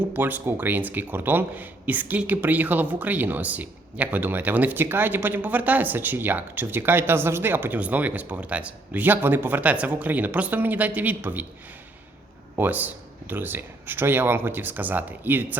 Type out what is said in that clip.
Польсько-український кордон і скільки приїхало в Україну осіб? Як ви думаєте, вони втікають і потім повертаються, чи як? Чи втікають назавжди, а потім знову якось повертаються? Ну як вони повертаються в Україну? Просто мені дайте відповідь. Ось, друзі, що я вам хотів сказати. І це.